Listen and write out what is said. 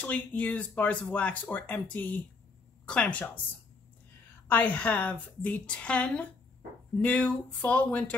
Used bars of wax or empty clamshells. I have the 10 new fall winter.